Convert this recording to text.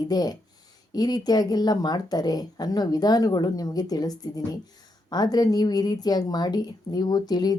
ಇದೆ, ಈ ರೀತಿಯಾಗೆಲ್ಲ ಮಾಡ್ತಾರೆ ಅನ್ನೋ ವಿಧಾನಗಳು ನಿಮಗೆ ತಿಳಿಸ್ತಿದ್ದೀನಿ. ಆದರೆ ನೀವು ಈ ರೀತಿಯಾಗಿ ಮಾಡಿ ನೀವು.